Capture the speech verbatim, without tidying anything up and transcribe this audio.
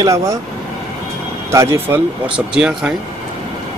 अलावा ताज़े फल और सब्जियां खाएं।